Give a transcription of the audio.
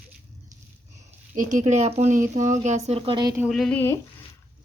एकीकडे आपण इथं गॅसवर कढई ठेवलेली आहे.